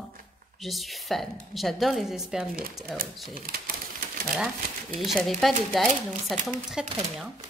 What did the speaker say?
Je suis fan. J'adore les esperluettes. Alors, voilà. Et j'avais pas de die, donc ça tombe très très bien.